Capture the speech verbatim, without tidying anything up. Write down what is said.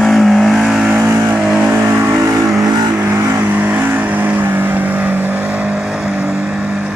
(no speech)